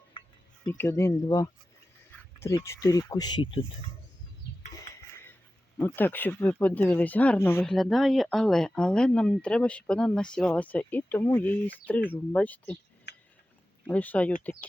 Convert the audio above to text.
Тільки один, два, три, чотири кущі тут. Отак, щоб ви подивились, гарно виглядає, але нам не треба, щоб вона насівалася. І тому я її стрижу. Бачите, лишаю такі.